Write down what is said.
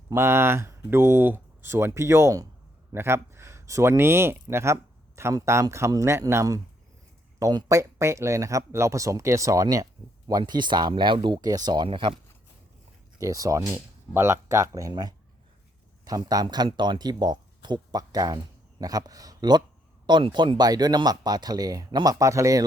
มาดูสวนพี่โย่งนะครับ สวนนี้นะครับทำตามคำแนะนำ ตรงเป๊ะๆเลยนะครับ เราผสมเกสรเนี่ยวันที่ 3 แล้วดูเกสรนะครับ เกสรนี่บลักกักเลยเห็นไหม ทำตามขั้นตอนที่บอกทุกประการนะครับลดต้นพ่นใบด้วยน้ำหมักปลาทะเล น้ำหมักปลาทะเล